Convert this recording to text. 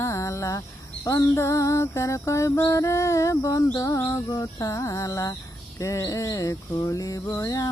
অন্ধকার কয়বরে বন্ধ গোতালা, কে খুলিব?